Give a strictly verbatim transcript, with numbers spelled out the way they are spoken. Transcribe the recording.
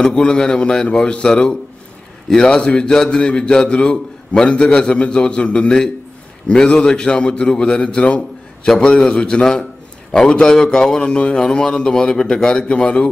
అనుకూలంగానే ఉన్నాయని భావిస్తారు. ఈ రాశి విద్యార్థిని విద్యార్థులు మరింతగా శ్రమించవలసి ఉంటుంది. మేధో దక్షిణామూర్తి రూపు ధరించడం చెప్పదగిన సూచన. అవుతాయో కావోనన్ను అనుమానంతో మొదలుపెట్టే కార్యక్రమాలు.